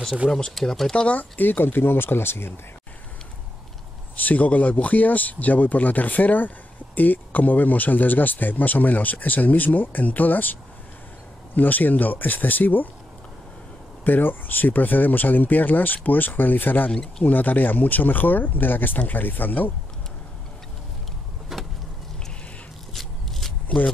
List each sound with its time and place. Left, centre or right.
0.5 s speech: centre
1.0 s speech: left
4.2 s speech: left
14.0 s speech: left
21.5 s vehicle: centre
22.9 s a sound: centre
23.7 s speech: centre